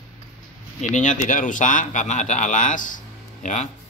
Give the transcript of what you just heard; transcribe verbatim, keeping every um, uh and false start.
Ininya tidak rusak karena ada alas ya.